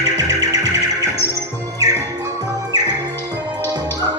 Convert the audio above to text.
(no speech)